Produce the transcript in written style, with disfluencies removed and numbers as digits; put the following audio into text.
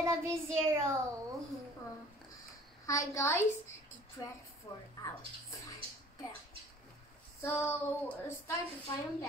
Gonna be zero. Hi guys, get ready for our final battle. So let's start the final battle.